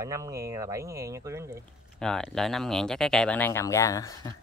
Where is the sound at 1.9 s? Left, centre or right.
Centre.